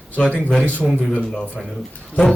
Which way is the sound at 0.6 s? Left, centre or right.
Left.